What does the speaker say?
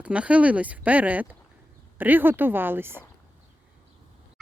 Нахилились вперед, приготувались.